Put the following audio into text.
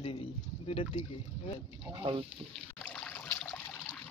দিবি। 2টার দিকে। Halt.